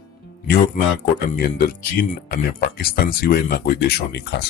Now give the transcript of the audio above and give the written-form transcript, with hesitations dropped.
ન્યુયોર્કના કોટનની અંદર ચીન અને પાકિસ્તાન સિવાયના કોઈ દેશોની ખાસ.